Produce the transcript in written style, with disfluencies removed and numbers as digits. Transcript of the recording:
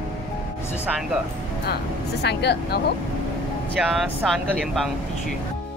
13个。啊，13个，然后加3个联邦地区。